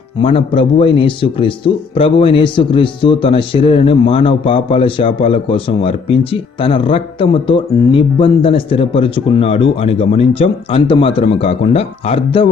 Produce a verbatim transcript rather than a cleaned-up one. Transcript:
మన ప్రభువైన యేసుక్రీస్తు ప్రభువైన యేసుక్రీస్తు తన శరీరాన్ని మానవ పాపాల శాపాల కోసం అర్పించి తన రక్తముతో నిబంధన స్థిరపరుచుకున్నాడు అని గమనించాం. అంత మాత్రమే కాకుండా అర్ధ.